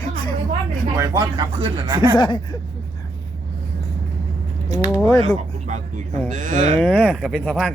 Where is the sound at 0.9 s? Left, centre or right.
Centre.